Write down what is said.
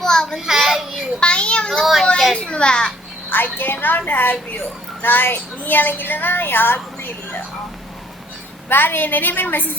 I will have you. பையன் வந்து No one போறேன்னு can. சொல்லுவேன். I cannot have you. நான் நீ எனக்கு இல்லைன்னா யாருக்குமே இல்லை. வேற நிறைய பேர் மெசேஜ்.